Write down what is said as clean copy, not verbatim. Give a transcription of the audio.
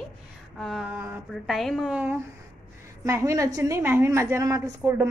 ఇప్పుడు టైము మెహ్వీన్ వచ్చింది. మెహ్వీన్ మధ్యాహ్నం మాటలు స్కూల్.